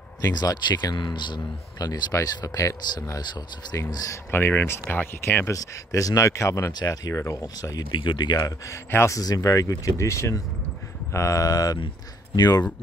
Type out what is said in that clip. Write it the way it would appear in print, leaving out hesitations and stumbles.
Things like chickens and plenty of space for pets and those sorts of things. Plenty of rooms to park your campers. There's no covenants out here at all, so you'd be good to go. House is in very good condition. Newer.